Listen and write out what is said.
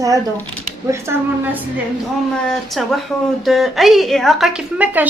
هادو، ويحترموا الناس اللي عندهم التوحد، اي اعاقه كيف ما كان.